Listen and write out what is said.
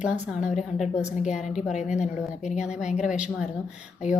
Class ആണ് അവർ 100% guarantee പറയുന്നതെന്ന് എന്നോട് പറഞ്ഞു. അപ്പോൾ എനിക്കാണെങ്കിൽ ഭയങ്കര വിഷമമായിരുന്നു. അയ്യോ.